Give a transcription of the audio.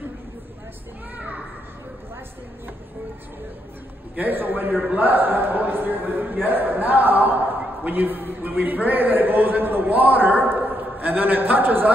You're blessed and you have the Holy Spirit with you. Okay, so when you're blessed, you have the Holy Spirit with you, yes, but now, when we pray that it goes into the water, and then it touches us,